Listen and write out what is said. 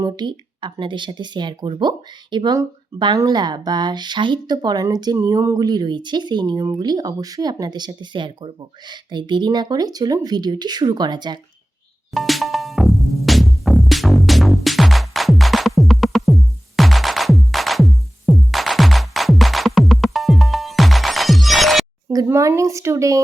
ডেমোটি আপনাদের সাথে শেয়ার করব এবং বাংলা বা সাহিত্য পড়ানোর যে নিয়মগুলি রয়েছে সেই নিয়মগুলি অবশ্যই আপনাদের সাথে শেয়ার করব। তাই দেরি না করে চলুন ভিডিওটি শুরু করা যাক। Good morning student.